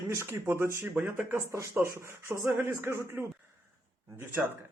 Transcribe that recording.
Мішки под очима, я така страшна, що взагалі скажуть люди. Дівчатка,